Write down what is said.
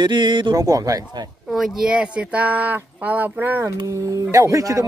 Querido João Gomes, vai. Onde é cê tá? Fala pra mim. É o hit do